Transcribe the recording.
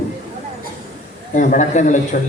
என் வணக்கங்களை சொல்லி.